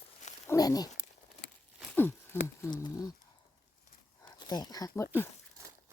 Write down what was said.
เนี่ยนี่ แตกหักหมด